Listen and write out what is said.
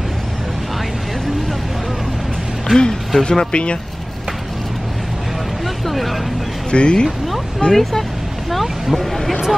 Ay, no, ya se me tapó todo. Es una piña. No estoy grabando. ¿Sí? No, no dice. No. No. It's